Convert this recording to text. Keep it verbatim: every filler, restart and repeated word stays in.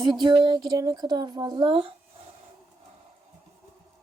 Videoya girene kadar valla.